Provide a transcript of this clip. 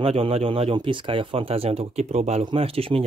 Nagyon-nagyon-nagyon piszkálja a fantáziámat, akkor kipróbálok mást is, mindjárt.